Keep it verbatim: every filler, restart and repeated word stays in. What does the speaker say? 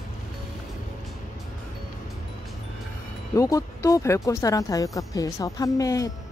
요것도 별꽃사랑 다육카페에서 판매.